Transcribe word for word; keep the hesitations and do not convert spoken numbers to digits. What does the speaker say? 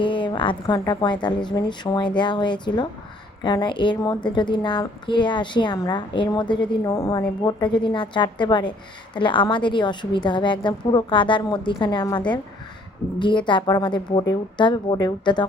আধ ঘন্টা পঁয়তাল্লিশ মিনিট সময় দেওয়া হয়েছিল, কেননা এর মধ্যে যদি না ফিরে আসি আমরা, এর মধ্যে যদি মানে বোটটা যদি না ছাড়তে পারে তাহলে আমাদেরই অসুবিধা হবে। একদম পুরো কাদার মধ্যিখানে আমাদের গিয়ে তারপর আমাদের বোটে উঠতে হবে। বোটে উঠতে তখন।